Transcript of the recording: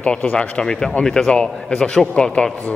Tartozást, amit ez a sokkal tartozó.